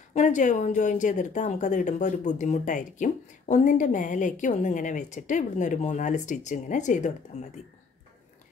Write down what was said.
അങ്ങനെ ജോയിൻ ചെയ്തെടുത്താൽ നമുക്കത് ഇടുമ്പോൾ ഒരു ബുദ്ധിമുട്ടായിരിക്കും. ഒന്നിന്റെ മേലേക്ക് ഒന്നിങ്ങനെ വെച്ചിട്ട് ഇവിടുന്ന് ഒരു 3-4 സ്റ്റിച്ച് ഇങ്ങനെ ചെയ്ത് കൊടുത്താൽ മതി.